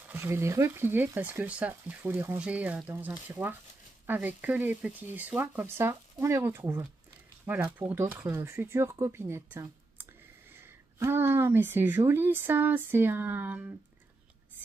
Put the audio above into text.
Je vais les replier parce que ça, il faut les ranger dans un tiroir avec que les petits soies, comme ça, on les retrouve. Voilà, pour d'autres futures copinettes. Ah, mais c'est joli ça, c'est un...